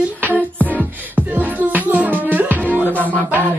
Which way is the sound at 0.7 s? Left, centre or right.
Right.